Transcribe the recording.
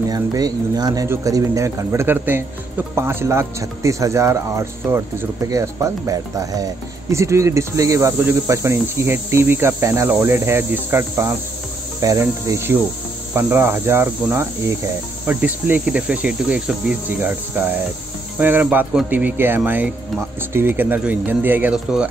Union है जो करीब इंडिया में कन्वर्ट करते हैं तो 5,36,838 रुपये के आसपास बैठता है। इसी टीवी के डिस्प्ले की बात करूँ जो कि 55 इंच की है। टीवी का पैनल ओलेड है जिसका ट्रांसपेरेंट रेशियो 15,000 गुना 1 है और डिस्प्ले की रिफ्रेश रेट को 120 गीगाहर्ट्ज़ का है। वहीं अगर मैं बात करूँ टीवी के MI, इस टीवी के अंदर जो इंजन दिया गया दोस्तों।